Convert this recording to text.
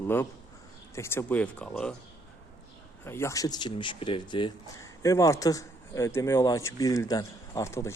Təkcə bu ev qalır. Yaxşı tikilmiş bir evdir. Ev artıq demək olar ki, bir ildən artıq da.